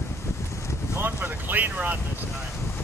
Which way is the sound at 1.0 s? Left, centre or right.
Right.